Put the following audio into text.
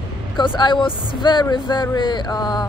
Because I was very, very